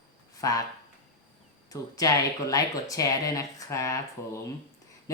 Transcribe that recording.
ฝาก ถูกใจกดไลค์กดแชร์ด้วยนะครับผม